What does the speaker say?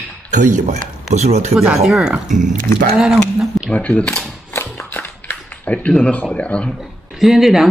可以吧？不是说特别好。不咋地儿啊。嗯，一般。来来来，来。啊，这个，哎，这个能好点啊。今天这两。